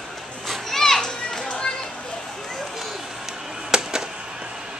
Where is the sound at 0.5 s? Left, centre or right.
Centre.